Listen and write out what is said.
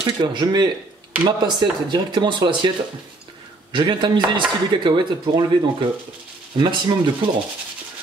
Je mets ma pastète directement sur l'assiette. Je viens tamiser ici les cacahuètes pour enlever donc un maximum de poudre.